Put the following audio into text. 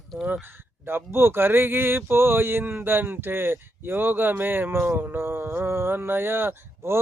డబ్బు కరిగిపోయిందంటే యోగమేమౌనో అన్నయ్య.